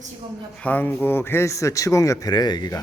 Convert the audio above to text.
한국 헬스 치공협회래 여기가.